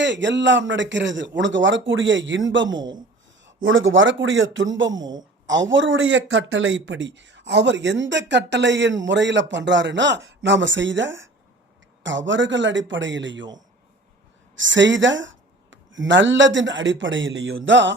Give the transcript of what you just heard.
எல்லாம் நடக்கிறது. உனக்கு வரக்கூடிய இன்பமும் உனக்கு வரக்கூடிய துன்பமும் அவருடைய கட்டளைப்படி. அவர் எந்த கட்டளையின் முறையில் பண்றாருன்னா, நாம செய்த தவறுகள் அடிப்படையிலையும் செய்த நல்லதின் அடிப்படையிலையும் தான்.